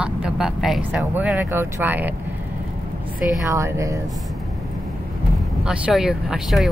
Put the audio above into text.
The buffet. So we're gonna go try it, see how it is. I'll show you.